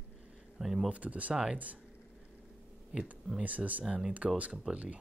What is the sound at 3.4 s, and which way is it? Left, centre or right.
Speech, right.